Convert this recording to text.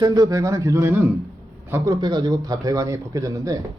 스탠드 배관은 기존에는 밖으로 빼가지고 다 배관이 벗겨졌는데,